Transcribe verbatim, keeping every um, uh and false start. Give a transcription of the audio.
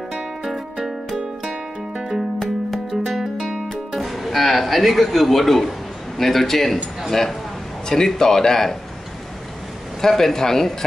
อ่าอันนี้ก็คือหัวดูดไนโตรเจนนะ ชนิดต่อได้ ถ้าเป็นถัง